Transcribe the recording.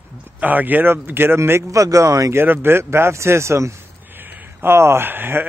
Get a mikvah going, get a bit baptism. Oh,